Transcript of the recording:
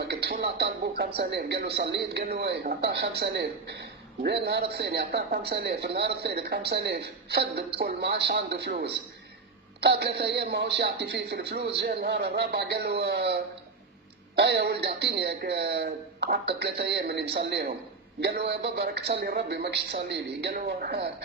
الطفل عطى لبوه 5000، قال له صليت؟ قال له إيه، عطاه 5000. جاء النهار الثاني عطاه 5000، النهار الثالث 5000. فد الطفل ما عادش عنده فلوس، بقى 3 أيام ماهوش يعطي فيه في الفلوس. جاء النهار الرابع قال له هيا ولدي اعطيني حق 3 أيام اللي مصليهم. قال له يا بابا راك تصلي لربي ماكش تصلي لي. قال له.